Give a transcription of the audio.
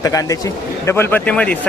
कांद्याची डबल पत्तेमध्ये.